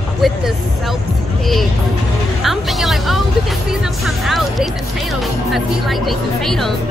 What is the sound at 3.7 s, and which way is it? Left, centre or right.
Music, centre.